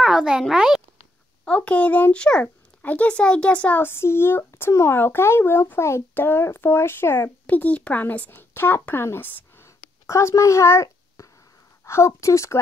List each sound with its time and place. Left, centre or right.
0.0 s a child's voice: centre
1.4 s a child's voice: left
2.4 s speech: left
3.8 s speech: left
7.4 s speech: left
8.3 s speech: left